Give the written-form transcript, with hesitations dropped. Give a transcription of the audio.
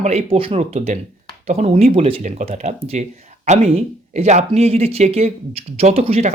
আমার এই প্রশ্নের উত্তর দেন। তখন উনি বলেছিলেন কথাটা যে আমি এই যে আপনি যদি চেকে যত খুশি টাকা।